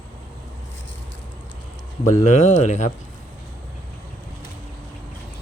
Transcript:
เบลเลอร์เลยครับ